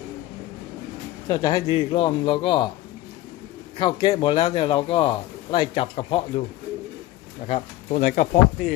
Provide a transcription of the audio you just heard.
ถ้าจะให้ดีอีกรอบเราก็ เข้าเก๊ะหมดแล้วเนี่ยเราก็ไล่จับกระเพาะดู นะครับตัวไหนกระเพาะที่